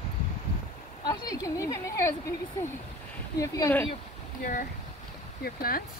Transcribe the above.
Actually, you can leave him in here as a babysitter. If you guys do your plants.